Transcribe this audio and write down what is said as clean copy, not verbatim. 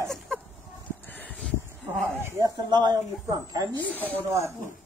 Right, you have to lie on your front, can you? Or do I have to?